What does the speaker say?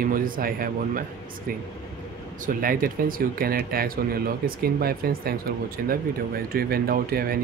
Emojis I have on my screen. So like that friends, you can add tags on your lock screen. Bye friends, thanks for watching the video guys. Do you have any doubt, you have any